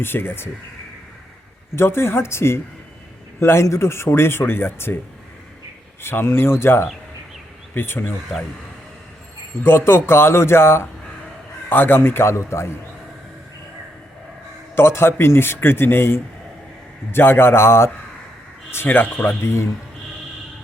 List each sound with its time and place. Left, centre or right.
0.0 s a man's voice: left
1.7 s speech: left
6.0 s a man's voice: left
9.6 s a man's voice: left
12.3 s speech: left
14.8 s a man's voice: left
18.9 s speech: left
19.4 s speech: left